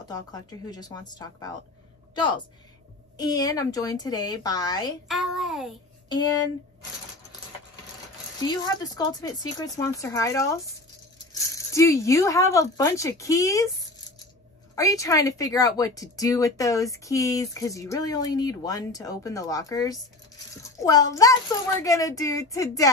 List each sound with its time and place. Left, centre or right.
0.0 s a woman's voice: centre
5.0 s a sound: centre
6.0 s a woman's voice: centre
8.5 s a woman's voice: centre
14.8 s a woman's voice: centre